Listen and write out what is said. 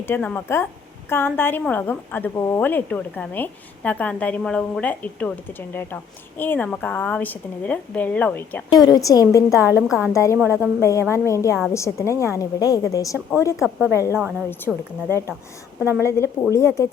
നമുക്ക് കാന്താരി മുളകും അതുപോലെ ഇട്ട് കൊടുക്കാമേ. ആ കാന്താരി മുളകും കൂടെ ഇട്ട് കൊടുത്തിട്ടുണ്ട് കേട്ടോ. ഇനി നമുക്ക് ആവശ്യത്തിന് ഇതിൽ വെള്ളം ഒഴിക്കാം. ഈ ഒരു ചേമ്പിൻ താളും കാന്താരി മുളകും വേവാൻ വേണ്ടി ആവശ്യത്തിന് ഞാനിവിടെ ഏകദേശം 1 കപ്പ് വെള്ളമാണ് ഒഴിച്ചു കൊടുക്കുന്നത് കേട്ടോ. അപ്പോൾ നമ്മളിതിൽ പുളിയൊക്കെ